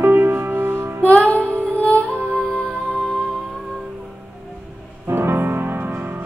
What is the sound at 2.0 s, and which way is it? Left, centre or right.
Music, right.